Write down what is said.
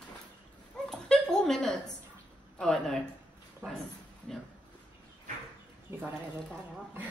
4 minutes. Oh, wait, no. Plus. Yeah. You gotta edit that out.